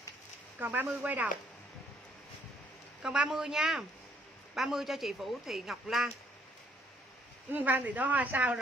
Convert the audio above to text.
Còn 30 quay đầu. Còn 30 nha. 30 cho chị Vũ Thị Ngọc Lan. Phan Thị Thố Hoa sao rồi?